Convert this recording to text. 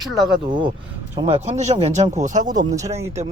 나가도 정말 컨디션 괜찮고 사고도 없는 차량이기 때문에.